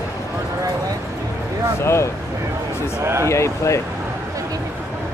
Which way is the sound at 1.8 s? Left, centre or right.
Left.